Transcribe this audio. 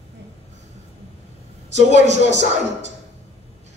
So what is your assignment?